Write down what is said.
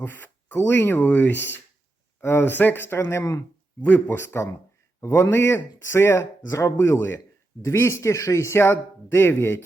Вклинююсь з екстреним випуском. Вони це зробили. 269.